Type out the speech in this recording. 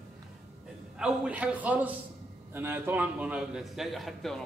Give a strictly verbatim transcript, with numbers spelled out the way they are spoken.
أول حاجة خالص، أنا طبعا وأنا هتلاقي حتى وأنا.